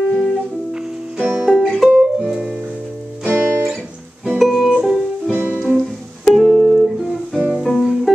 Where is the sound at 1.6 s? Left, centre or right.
Centre.